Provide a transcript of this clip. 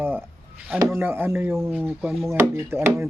Ano yung kuan mo nga dito? Ano yung